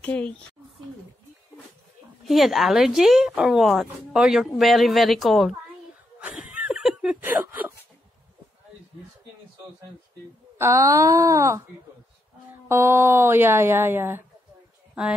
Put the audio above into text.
Okay. He had allergy or what? Or you're very, very cold? His skin is so sensitive. Oh. Mosquitoes. Oh, yeah.